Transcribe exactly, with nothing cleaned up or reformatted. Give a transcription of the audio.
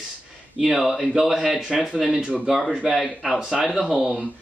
You know, and go ahead, transfer them into a garbage bag outside of the home.